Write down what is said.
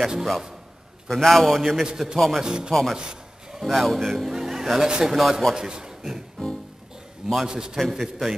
Yes, bruv. From now on, you're Mr. Thomas Thomas. That'll do. Now let's synchronise watches. Mine says 10:15.